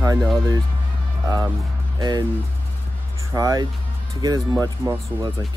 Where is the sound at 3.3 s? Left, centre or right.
Centre.